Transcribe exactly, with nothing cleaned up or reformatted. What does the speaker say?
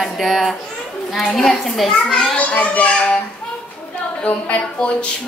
Ada, nah ini merchandise-nya ada dompet pouch.